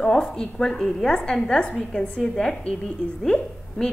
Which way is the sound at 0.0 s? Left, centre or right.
Centre.